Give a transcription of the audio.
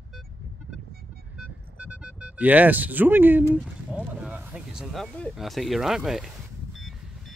Yes, zooming in. Oh, I think it's in that bit. I think you're right, mate.